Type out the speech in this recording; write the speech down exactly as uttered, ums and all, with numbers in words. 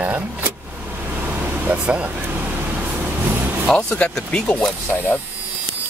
And that's that. I also got the Beagle website up.